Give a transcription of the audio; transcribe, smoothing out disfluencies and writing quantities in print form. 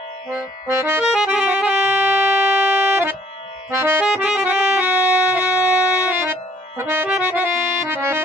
(no speech)